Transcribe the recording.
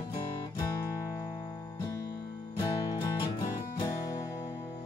(no speech)